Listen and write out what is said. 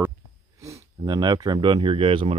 And then after I'm done here, guys, I'm going to